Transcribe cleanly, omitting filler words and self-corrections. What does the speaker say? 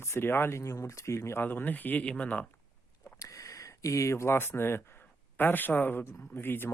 Серіалі, ні в мультфільмі, але у них є імена. І, власне, перша відьма.